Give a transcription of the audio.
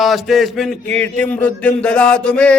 రాష్ట్రేస్మిన్ కీర్తిం వృద్ధిం దదాతు మే.